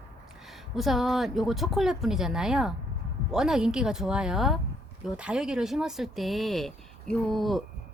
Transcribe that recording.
우선 요거 초콜릿 분이잖아요. 워낙 인기가 좋아요. 요 다육이를 심었을 때 요